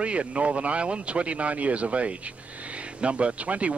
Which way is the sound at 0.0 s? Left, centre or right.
Right.